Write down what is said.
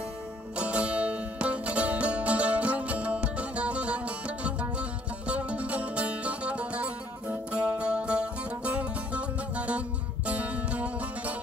(no speech)